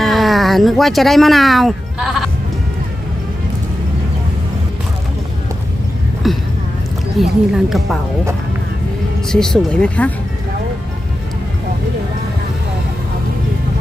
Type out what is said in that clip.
นึกว่าจะได้มะนาว นี่ร้านกระเป๋า สวยๆไหมคะ